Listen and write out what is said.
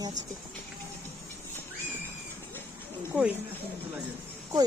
আজকে। কই কই?